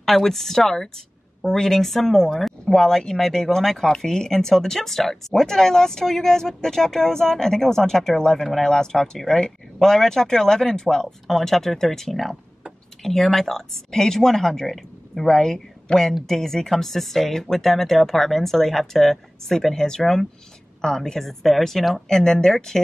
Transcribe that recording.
I would start reading some more while I eat my bagel and my coffee until the gym starts. What did I last tell you guys what the chapter I was on? I think I was on chapter 11 when I last talked to you, right? Well, I read chapter 11 and 12. I'm on chapter 13 now. And here are my thoughts. Page 100, right? When Daisy comes to stay with them at their apartment, so they have to sleep in his room because it's theirs, you know? And then their kid